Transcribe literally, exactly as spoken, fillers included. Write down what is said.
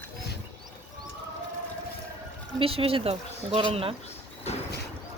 বেশি বেশি দাও, গরম না।